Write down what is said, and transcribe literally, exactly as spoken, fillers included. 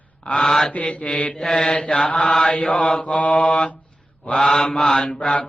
อาทิจิตเตจะอายโยโค ความมันประ